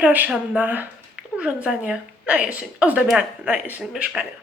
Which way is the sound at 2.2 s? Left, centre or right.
Right.